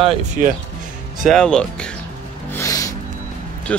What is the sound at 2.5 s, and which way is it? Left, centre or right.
Music, centre.